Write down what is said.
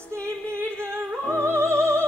They made their